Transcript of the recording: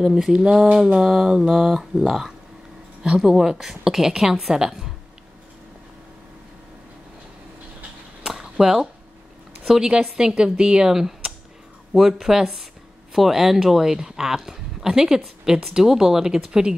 Let me see. La, la, la, la. I hope it works. Okay, account setup. Well, so what do you guys think of the WordPress for Android app? I think it's doable. I think it's pretty.